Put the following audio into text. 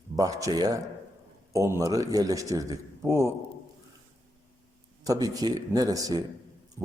Bahçeye onları yerleştirdik. Bu tabii ki neresi?